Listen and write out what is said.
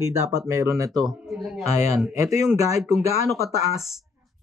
Dapat meron na to. Ayan. Ito yung guide kung gaano kataas.